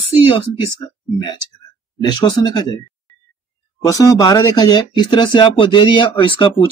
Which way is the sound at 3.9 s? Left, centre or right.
Centre.